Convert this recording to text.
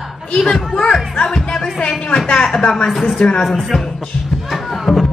Even worse, I would never say anything like that about my sister when I was on stage.